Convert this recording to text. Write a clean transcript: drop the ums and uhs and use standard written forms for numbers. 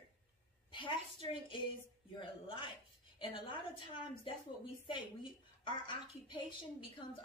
Pastoring is your life. And a lot of times that's what we say. Our occupation becomes